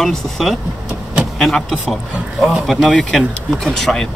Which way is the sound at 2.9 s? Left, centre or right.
Centre.